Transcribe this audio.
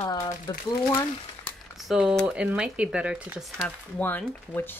The blue one. So it might be better to just have one, which